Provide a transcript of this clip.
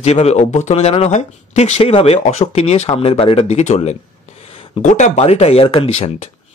যেভাবে অভ্যর্থনা জানানো হয় ঠিক সেইভাবে অশোককে নিয়ে সামনের বাড়িটার দিকে চললেন। গোটা বাড়িটা এয়ার কন্ডিশনড।